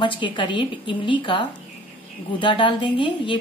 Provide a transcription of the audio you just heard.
चम्मच के करीब इमली का गूदा डाल देंगे। ये।